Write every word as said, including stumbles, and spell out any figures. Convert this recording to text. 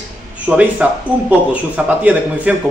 Suaviza un poco su zapatilla de conducción.